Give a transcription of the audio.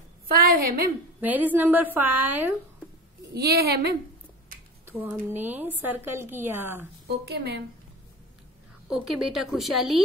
5 है ma'am. Where is number 5? ये है मैम। तो हमने सर्कल किया। Okay ma'am. Okay बेटा खुशहाली।